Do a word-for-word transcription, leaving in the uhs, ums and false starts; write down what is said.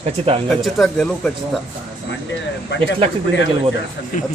ಖಚಿತ ಹಂಗಾದ್ರೆ? ಖಚಿತ, ಗೆಲುವು ಖಚಿತ. ಎಷ್ಟು ಲಕ್ಷದಿಂದ ಗೆಲ್ಬೋದು?